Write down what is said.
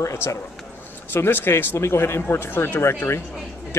etc. So in this case, let me go ahead and import to current directory.